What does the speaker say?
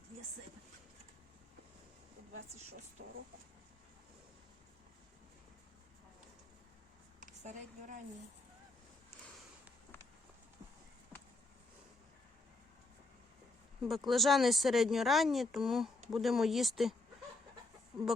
Для себе. До 26-го року. Середньоранній. Баклажани середньоранні, тому будемо їсти.